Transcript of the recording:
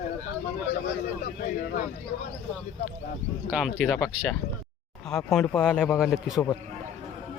कामतीचा पक्षा. हा कोंड पळालाय बघा लकी सोबत.